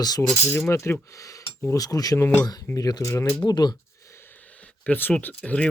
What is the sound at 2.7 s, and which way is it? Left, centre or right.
Speech, left.